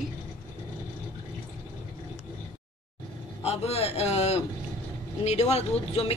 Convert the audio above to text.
अब नीडो वाला दूध जो।